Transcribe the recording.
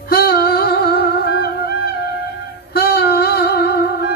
हो।